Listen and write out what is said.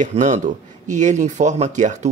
Fernando, e ele informa que Arthur